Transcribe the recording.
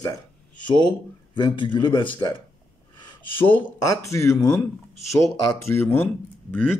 Sol ventrikülü besler. Sol atriumun büyük